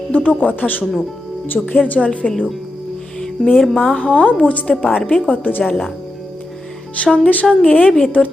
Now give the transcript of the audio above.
দুটো কথা শুনুক, চোখের জল ফেলুক। মেয়ের মা হও, বুঝতে পারবে কত জ্বালা। সঙ্গে সঙ্গে ভেতর।